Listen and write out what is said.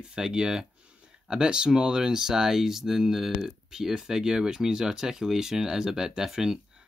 Figure. A bit smaller in size than the Peter figure, which means the articulation is a bit different.